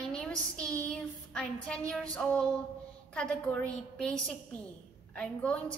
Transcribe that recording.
My name is Steve. I'm 10 years old, category Basic B. I'm going to